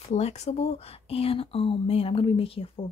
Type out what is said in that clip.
Flexible, and oh man, I'm gonna be making a full